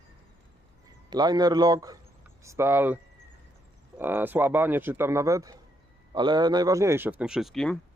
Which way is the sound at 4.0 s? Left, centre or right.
Centre.